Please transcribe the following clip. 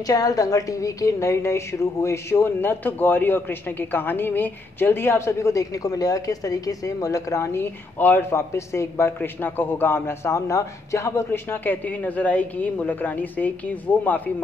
Channel दंगल TV के नए नए शुरू हुए शो नथ गौरी और कृष्णा की कहानी में जल्द ही आप सभी को देखने को मिलेगा किस तरीके से मुलक रानी और वापस से एक बार कृष्णा का होगा आमना सामना, जहां पर कृष्णा कहती हुई नजर आएगी मुलक रानी से कि वो माफ़ी।